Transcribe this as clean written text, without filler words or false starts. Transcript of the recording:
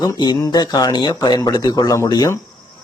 இந்த காணியை பயன்படுத்தி கொள்ள முடியும்.